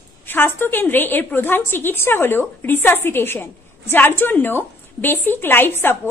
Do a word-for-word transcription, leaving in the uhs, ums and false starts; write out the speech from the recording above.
স্বাস্থ্যকেন্দ্রে এর প্রধান চিকিৎসা হল রিসাসিটেশন, যার জন্য basic life support.